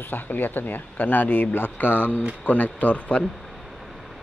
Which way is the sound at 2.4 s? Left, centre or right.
Left.